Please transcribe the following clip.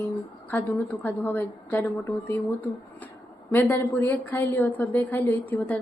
ખાધું નહોતું ખાધું, હવે જાડું મોટું હતું એવું હતું. મેદાની પૂરી એક ખાઈ લ્યો અથવા બે ખાઈ લ્યો, એથી વધારે.